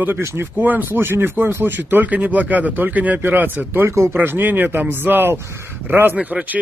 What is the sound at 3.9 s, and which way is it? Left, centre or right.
Speech, right.